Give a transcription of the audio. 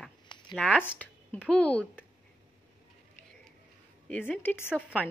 Last ভূত। Isn't it so funny?